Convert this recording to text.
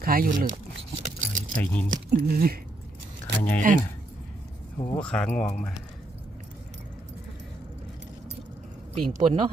ขาอยู่ลึก ขาอยู่ใต้หิน ขาใหญ่เด้นะ โอ้ ขางอกมา ปิ้งป่นเนาะ